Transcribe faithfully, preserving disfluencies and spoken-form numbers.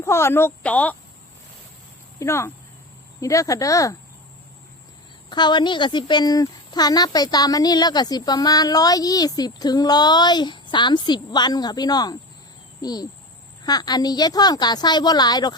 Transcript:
พ่อนกเจาะ พี่น้อง นี่เด้อค่ะเด้อ ค่ะวันนี้ก็สิเป็นถ้านับไปตามอันนี้แล้วก็สิประมาณร้อยยี่สิบถึงร้อยสามสิบวันค่ะพี่น้อง นี่ ฮะอันนี้ยายท่องกะใส่บ่หลายดอก